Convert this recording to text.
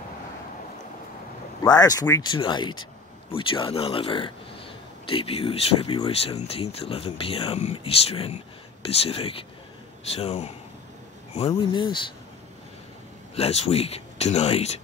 Last Week Tonight with John Oliver debuts February 17th, 11 p.m. Eastern Pacific. So, what did we miss? Last Week Tonight.